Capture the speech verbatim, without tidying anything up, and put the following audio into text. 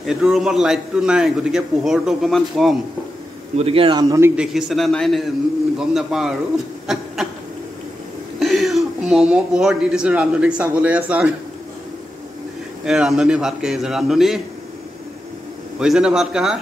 এইটো ৰুমত লাইটটো নাই, গতিকে পোহৰটো অকণমান কম। গতিকে ৰান্ধনীক দেখিছেনে নাই গম নাপাওঁ আৰু। মম' পোহৰ দি দিছোঁ ৰান্ধনীক চাবলৈ। চাওক, এই ৰান্ধনী ভাত খাই আছে। ৰান্ধনী, হৈছেনে ভাত কাঢ়া?